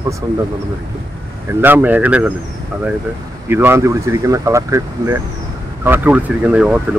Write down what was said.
President എന്നുള്ള നിലയ്ക്കും എല്ലാ മേഖലകളിലും, അതായത് 20-ാം തീയതി വിളിച്ചിരിക്കുന്ന കളക്ടർ വിളിച്ചിരിക്കുന്ന യോഗത്തിലും.